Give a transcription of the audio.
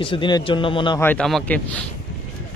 কিছুদিনের জন্য মনে হয় আমাকে।